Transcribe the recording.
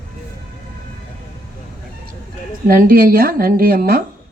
நன்றி ஐயா, நன்றி அம்மா.